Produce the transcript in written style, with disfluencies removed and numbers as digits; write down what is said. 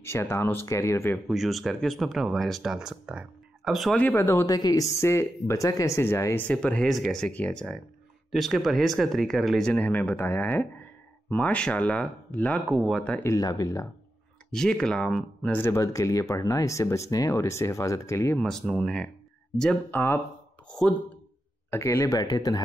शैतान उस carrier wave को यूज़ करके उसमें अपना वायरस डाल सकता है। अब सवाल ये पैदा होता है कि इससे बचा कैसे जाए, इससे परहेज़ कैसे किया जाए। तो इसके परहेज़ का तरीका रिलीजन ने हमें बताया है, माशाअल्लाह ला कुव्वता इल्ला बिल्लाह। ये कलाम नज़र बद के लिए पढ़ना इससे बचने और इससे हिफाजत के लिए मसनून है। जब आप ख़ुद अकेले बैठे तन्हाई।